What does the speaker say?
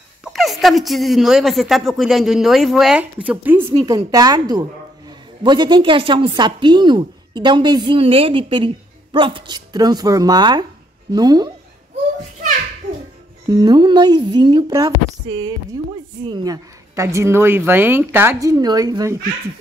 Por que você tá vestido de noiva? Você tá procurando noivo, é? O seu príncipe encantado? Você tem que achar um sapinho e dar um beijinho nele pra ele ploft, transformar num sapo. Num noivinho pra você, viu, mozinha? Tá de noiva, hein? Tá de noiva.